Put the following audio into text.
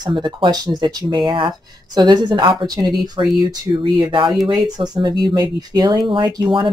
Some of the questions that you may have. So this is an opportunity for you to reevaluate. So some of you may be feeling like you want to